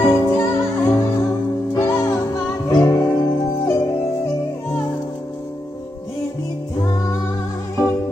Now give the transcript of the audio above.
Down on my knees, baby, time.